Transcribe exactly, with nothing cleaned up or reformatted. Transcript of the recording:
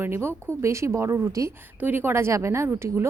নিব। খুব বেশি বড় রুটি তৈরি করা যাবে না রুটিগুলো।